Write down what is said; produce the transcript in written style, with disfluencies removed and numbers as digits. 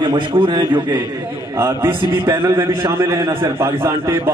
मशकूर हैं जो कि पीसीबी पैनल में भी शामिल हैं, न सिर्फ पाकिस्तान टेप।